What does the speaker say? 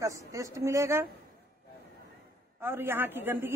का टेस्ट मिलेगा और यहाँ की गंदगी।